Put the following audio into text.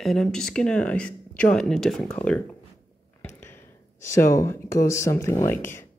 And I'm just gonna draw it in a different color. So it goes something like